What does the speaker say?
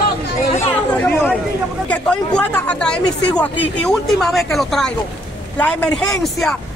Que estoy impuesta a traer mis hijos aquí y última vez que lo traigo. La emergencia.